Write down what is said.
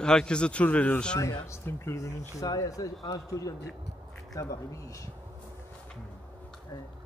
Herkese tur veriyoruz şimdi. Steam türbünün şeyi. Sahaya sadece ağaç çocuğuyla bir sabah bir iş. Yani.